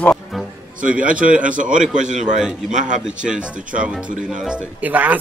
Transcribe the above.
So if you actually answer all the questions right, you might have the chance to travel to the United States. If I